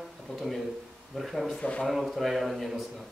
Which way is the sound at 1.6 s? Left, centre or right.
Centre.